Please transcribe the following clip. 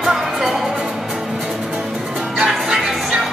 Yes, sing it.